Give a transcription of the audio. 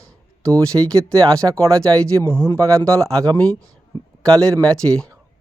তো সেই ক্ষেত্রে আশা করা যায় যে মোহনবাগান দল আগামীকালের ম্যাচে।